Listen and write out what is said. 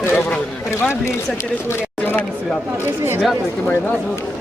Приваблюється територія. Національне свято. Свято, яке має назву.